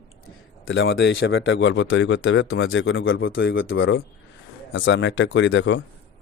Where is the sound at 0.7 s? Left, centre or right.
Left.